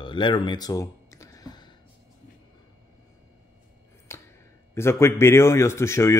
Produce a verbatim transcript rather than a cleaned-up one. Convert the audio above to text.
Leather midsole. It's a quick video just to show you.